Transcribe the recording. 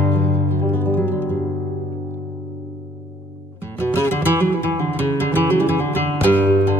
(no speech)